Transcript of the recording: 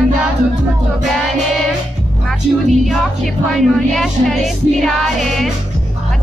Andato tutto bene, ma chiudi gli occhi e poi non riesci a respirare.